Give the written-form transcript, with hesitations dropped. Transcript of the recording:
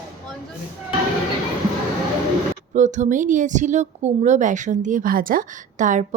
প্রথমেই দিয়েছিল কুমড়ো বেসন দিয়ে ভাজা, তারপর।